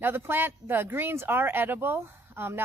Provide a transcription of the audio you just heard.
Now the greens are edible. Now